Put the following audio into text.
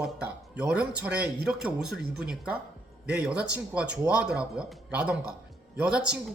좋았다. 여름철에 이렇게 옷을 입으니까 내 여자친구가 좋아하더라고요. 라던가 여자친구.